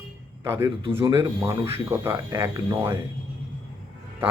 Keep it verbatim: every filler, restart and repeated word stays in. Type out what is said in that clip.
তাদের দুজনের মানসিকতা এক নয়।